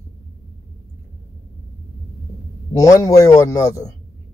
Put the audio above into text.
One way or another,